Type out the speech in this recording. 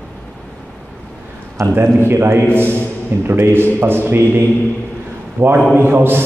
And then he writes in today's first reading, what we have